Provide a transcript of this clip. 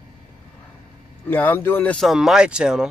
Now, I'm doing this on my channel.